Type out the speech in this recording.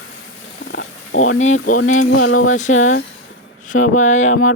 অনেক অনেক ভালোবাসা। সবাই আমার।